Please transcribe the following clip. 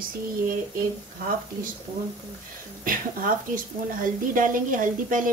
इसी ये एक हाफ टी स्पून हल्दी डालेंगे। हल्दी पहले।